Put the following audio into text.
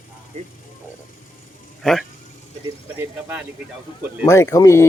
ฮะ ประเด็นกลับบ้านนี่คือจะเอาทุกคนเลย ไม่เขามี